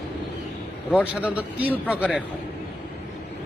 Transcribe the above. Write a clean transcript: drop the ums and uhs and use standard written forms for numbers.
Rod সাধারণত তিন প্রকারের হয়।